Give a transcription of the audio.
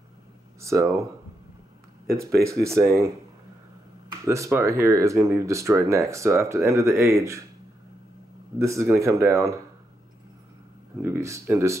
So it's basically saying this spot right here is going to be destroyed next. So after the end of the age, this is going to come down and